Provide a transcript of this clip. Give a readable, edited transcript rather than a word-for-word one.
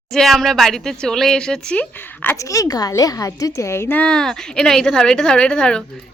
যে আমরা বাড়িতে চলে এসেছি। আজকে এই গালে হাঁটু দেয় না। এ না, এটা ধরো, এটা ধরো, এটা ধরো।